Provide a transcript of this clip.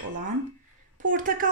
Olan portakal.